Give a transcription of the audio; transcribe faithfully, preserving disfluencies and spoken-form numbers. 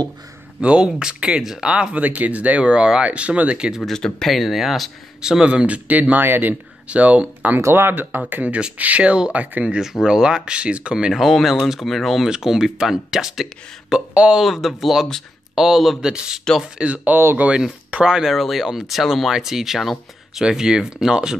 Those kids, half of the kids, they were alright. Some of the kids were just a pain in the ass. Some of them just did my head in. So I'm glad I can just chill. I can just relax. She's coming home. Helen's coming home. It's going to be fantastic. But all of the vlogs, all of the stuff is all going primarily on the Tell 'em Y T channel. So if you've not